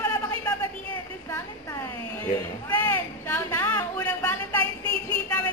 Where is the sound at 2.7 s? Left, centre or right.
Centre.